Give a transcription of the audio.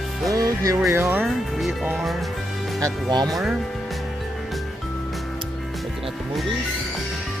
So here we are. We are at Walmart looking at the movies.